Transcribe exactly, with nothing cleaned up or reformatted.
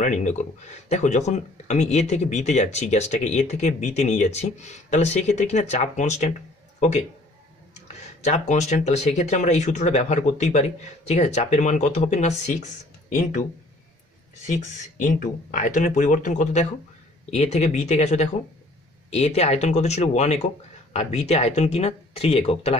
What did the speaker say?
নির্ণয় করব। দেখো, যখন আমি এ থেকে বিতে যাচ্ছি, গ্যাসটাকে এ থেকে বিতে নিয়ে যাচ্ছি, তাহলে সেক্ষেত্রে কিনা চাপ কনস্ট্যান্ট। ওকে, চাপ কনস্ট্যান্ট, তাহলে সেক্ষেত্রে আমরা এই সূত্রটা ব্যবহার করতেই পারি, ঠিক আছে। চাপের মান কত হবে না six into six into আয়তনের পরিবর্তন কত দেখো, এ থেকে বিতে গেছো, দেখো এতে আয়তন কত ছিল ওয়ান একক, আর বিতে আয়তন কিনা থ্রি একক, তাহলে।